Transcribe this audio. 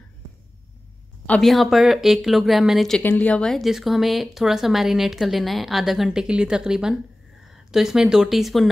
अब यहाँ पर 1 किलोग्राम मैंने चिकन लिया हुआ है, जिसको हमें थोड़ा सा मैरिनेट कर लेना है आधा घंटे के लिए तकरीबन। तो इसमें 2 टीस्पून।